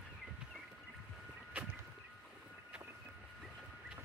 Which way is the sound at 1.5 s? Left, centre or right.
Right.